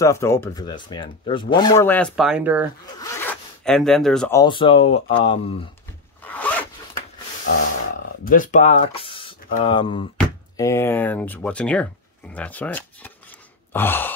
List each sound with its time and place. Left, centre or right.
0.0 s speech: centre
3.0 s speech: centre
6.2 s zipper: centre
8.3 s speech: left; by 14.1 s centre